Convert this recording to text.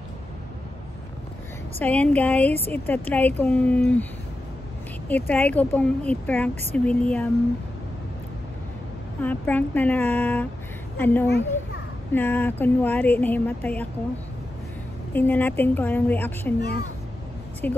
So ayan guys, i-try ko pong i-prank si William. Prank na kunwari nahimatay ako. Tingnan natin kung anong reaction niya. Siguro.